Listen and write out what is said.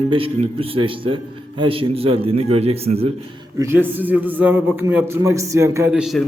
25 günlük bir süreçte her şeyin düzeldiğini göreceksinizdir. Ücretsiz yıldızname bakımı yaptırmak isteyen kardeşlerim.